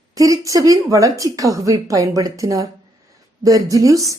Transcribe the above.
திருச்சபையின் வளர்ச்சிக்காகவே பயன்படுத்தினார். வெர்ஜிலியூஸ்.